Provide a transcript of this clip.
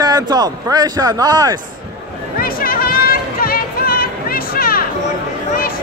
Anton, pressure, nice. Pressure hard, Anton, pressure. Pressure.